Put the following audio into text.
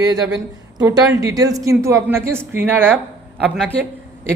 পেয়ে যাবেন। Total details কিন্তু আপনাকে স্ক্রিনার অ্যাপ আপনাকে।